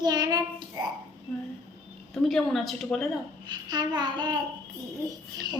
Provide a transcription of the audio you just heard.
তুমি কেমন আছো একটু বলে দাও। হ্যাঁ, ভালো আছি।